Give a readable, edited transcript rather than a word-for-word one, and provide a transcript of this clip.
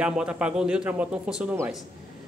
A moto apagou o neutro, a moto não funcionou mais.